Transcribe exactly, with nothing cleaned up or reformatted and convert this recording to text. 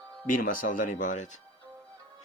Bir masaldan ibaret.